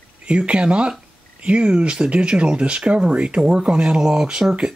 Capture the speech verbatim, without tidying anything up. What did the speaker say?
You cannot use the Digital Discovery to work on analog circuits.